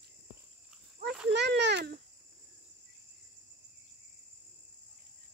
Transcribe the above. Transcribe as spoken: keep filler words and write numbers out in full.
What's my mom?